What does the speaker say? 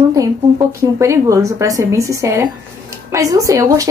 Um tempo um pouquinho perigoso, pra ser bem sincera. Mas não sei, eu gostei.